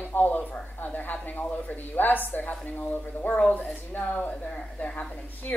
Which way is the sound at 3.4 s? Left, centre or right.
Left.